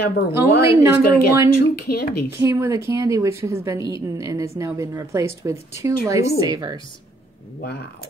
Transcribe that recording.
Number one is going to get two candies. Came with a candy, which has been eaten and has now been replaced with two lifesavers. Wow.